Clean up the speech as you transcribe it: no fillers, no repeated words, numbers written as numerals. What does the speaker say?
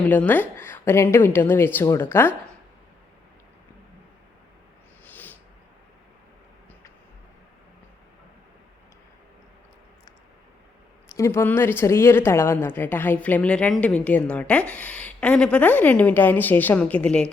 ഫ്ലെയിമിലൊന്ന് ഒരു 2 മിനിറ്റ് ഒന്ന് വെച്ച് കൊടുക്കുക. ഇനിയിപ്പോൾ ഒന്നൊരു ചെറിയൊരു തള വന്നോട്ടെ കേട്ടോ. ഹൈ ഫ്ലെയിമിൽ 2 മിനിറ്റ് നിന്നോട്ടെ. അങ്ങനെ ഇപ്പോൾ 2 മിനിറ്റ് ആയതിന് ശേഷം നമുക്കിതിലേക്ക്